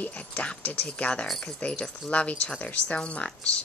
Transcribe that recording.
Adopted together because they just love each other so much.